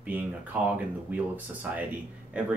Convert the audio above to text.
Being a cog in the wheel of society, every